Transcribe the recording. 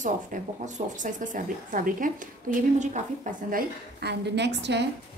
Soft है, बहुत soft size का फैब्रिक है, तो ये भी मुझे काफ़ी पसंद आई। एंड नेक्स्ट है।